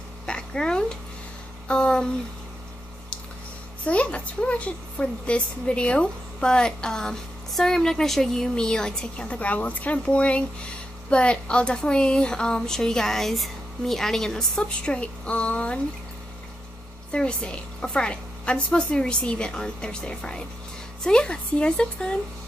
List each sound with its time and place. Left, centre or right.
0.3 s a sound: centre
1.7 s a woman's voice: centre
3.8 s a woman's voice: centre
17.1 s a woman's voice: centre